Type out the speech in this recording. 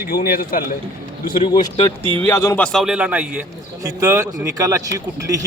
घेऊन यायचं चाललंय. दुसरी गोष्ट, TV अजून बसवलेला नाहीये. इथं निकालाची कुठलीही.